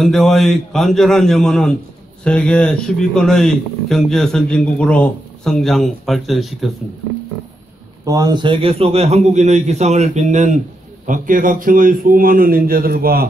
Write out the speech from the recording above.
현대화의 간절한 염원은 세계 10위권의 경제 선진국으로 성장 발전시켰습니다. 또한 세계 속의 한국인의 기상을 빛낸 각계각층의 수많은 인재들과